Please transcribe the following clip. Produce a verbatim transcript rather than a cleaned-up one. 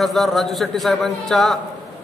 खासदार राजू शेट्टी साहेबांच्या.